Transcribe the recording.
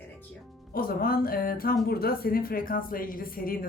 Gerekiyor. O zaman tam burada senin frekansla ilgili serini de